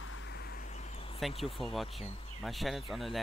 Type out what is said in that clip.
Thank you for watching. My channel's on a